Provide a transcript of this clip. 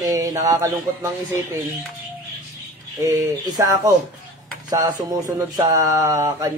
Eh, nakakalungkot mang isipin, eh, isa ako sa sumusunod sa kanya.